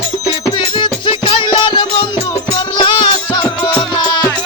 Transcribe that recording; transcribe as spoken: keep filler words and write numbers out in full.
কি পিরিত শিখাইলা রে বন্ধু, করলা সর্বনাশ।